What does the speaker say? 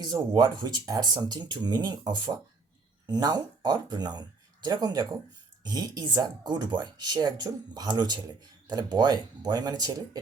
Is a word which add something to meaning of a noun or pronoun. যেরকম দেখো, he is a good boy, সে একজন ভালো ছেলে। তাহলে বয়, বয় মানে ছেলে।